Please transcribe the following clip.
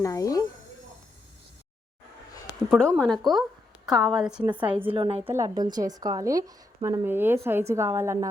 ఇప్పుడు మనకు కావాల్సిన సైజులోనైతే లడ్డూలు చేసుకోవాలి. మనం ఏ సైజు కావాలన్నా.